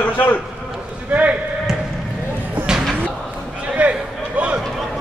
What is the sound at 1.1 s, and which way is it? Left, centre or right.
Basketball bounce, centre.